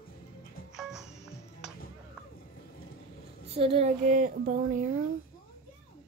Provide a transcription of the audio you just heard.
So did I get a bow and arrow?